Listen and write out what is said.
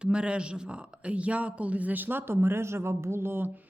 Мережева. Я коли зайшла, то мережева було.